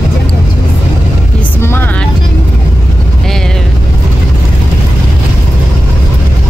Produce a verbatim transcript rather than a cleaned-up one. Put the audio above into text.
Ni smart. Eh.